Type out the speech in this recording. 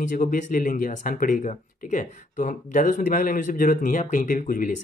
नीचे को बेस ले लेंगे, आसान पड़ेगा, ठीक है। तो हम ज़्यादा उसमें दिमाग लगाने की जरूरत नहीं है, आप कहीं पे भी कुछ भी ले सकते।